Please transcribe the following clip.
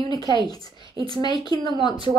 Communicate. It's making them want to